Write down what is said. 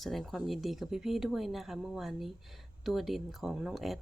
แสดงความยินดีกับพี่ๆด้วยนะคะ เมื่อวานนี้ตัวเด่นของน้องแอด